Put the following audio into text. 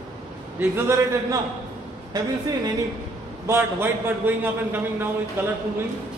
Exaggerated, no? Have you seen any bird, white bird going up and coming down with colorful wings?